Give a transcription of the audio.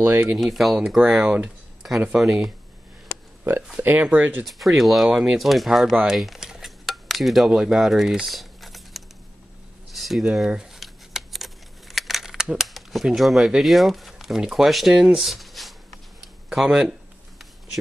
Leg and he fell on the ground. Kind of funny. But the amperage, it's pretty low. I mean, it's only powered by two AA batteries. See there. Hope you enjoyed my video. Have any questions? Comment.